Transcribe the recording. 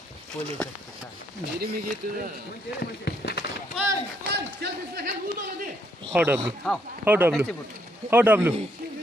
How W, how W, how W.